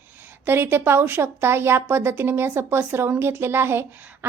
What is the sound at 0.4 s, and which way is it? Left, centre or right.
A woman's voice, right.